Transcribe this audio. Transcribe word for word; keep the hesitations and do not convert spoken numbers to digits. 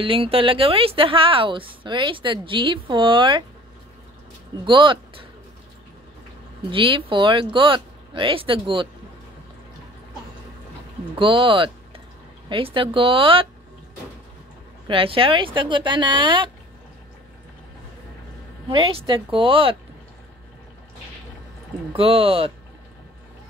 Galing talaga. Where is the house? Where is the G for goat? G for goat. Where is the goat? Goat. Where is the goat? Gracia, where is the goat, anak? Where is the goat? Goat.